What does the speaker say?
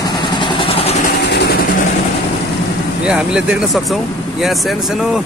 यहाँ हामीले देख्न सक्छौँ, यहाँ सानो सानो।